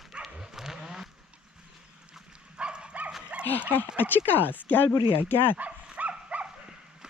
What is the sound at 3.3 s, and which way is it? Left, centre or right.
Dog, right.